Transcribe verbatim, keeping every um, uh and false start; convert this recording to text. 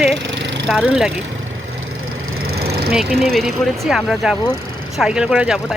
দারুণ লাগে। মেয়েকে নিয়ে বেরিয়ে পড়েছি, আমরা যাব সাইকেল করে যাব। তাই।